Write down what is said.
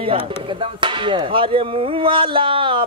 एकदम सही है। अरे मुँह वाला।